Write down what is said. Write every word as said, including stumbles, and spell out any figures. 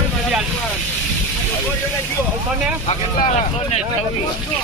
આ કેટલા?